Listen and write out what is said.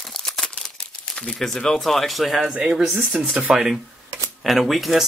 Because Yveltal actually has a resistance to fighting and a weakness